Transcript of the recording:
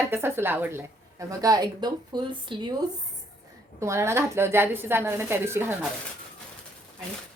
सासूला आवडलाय. हे बघा, एकदम फुल स्लीव्ह. तुम्हाला ना घातल्यावर ज्या दिवशी जाणार ना त्या दिवशी घालणार आहे. आणि.